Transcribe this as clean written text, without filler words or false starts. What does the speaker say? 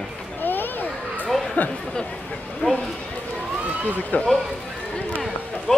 そうそう来た。